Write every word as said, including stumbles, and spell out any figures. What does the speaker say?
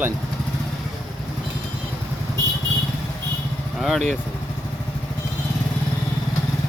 Line. হ্যাঁ, ঠিক আছে।